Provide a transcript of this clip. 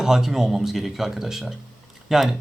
Hakim olmamız gerekiyor arkadaşlar. Yani.